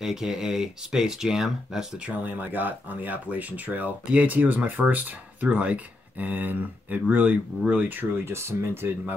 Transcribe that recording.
aka Space Jam. That's the trail name I got on the Appalachian Trail. The AT was my first through hike, and it really, really, truly just cemented my